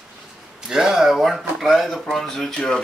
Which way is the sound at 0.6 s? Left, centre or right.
Centre.